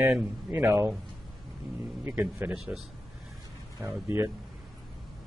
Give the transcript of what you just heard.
And, you know, you can finish this. That would be it.